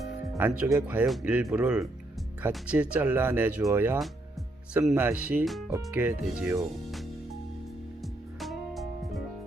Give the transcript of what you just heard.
안쪽의 과육 일부를 같이 잘라내 주어야 쓴맛이 없게 되지요.